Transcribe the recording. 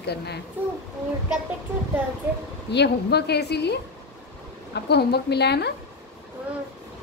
करना है। ये होमवर्क है, इसीलिए आपको होमवर्क मिला है ना।